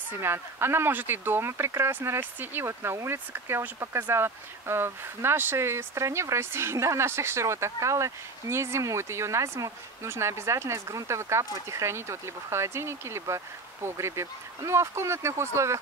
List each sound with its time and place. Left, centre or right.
0.2 s speech: right